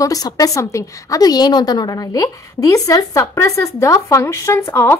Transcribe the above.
To suppress something. ಅದು ಏನು ಅಂತ ನೋಡೋಣ ಇಲ್ಲಿ. These cells suppresses the functions of